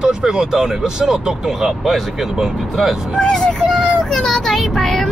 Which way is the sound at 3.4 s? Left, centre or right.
Centre.